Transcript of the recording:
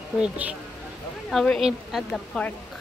Bridge. We're in at the park.